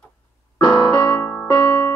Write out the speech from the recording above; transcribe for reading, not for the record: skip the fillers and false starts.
(no speech)